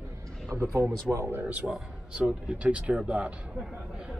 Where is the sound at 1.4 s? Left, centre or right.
Right.